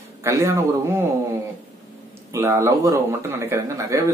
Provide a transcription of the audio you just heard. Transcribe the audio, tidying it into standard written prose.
கல்யாண உறவும் லவ் உறவு மட்டும் நினைக்காதுங்க. நிறைய பேர்.